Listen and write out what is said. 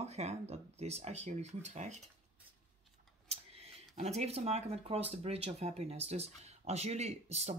Hè? Dat is echt jullie goed recht. En dat heeft te maken met Cross the Bridge of Happiness. Dus als jullie stabiel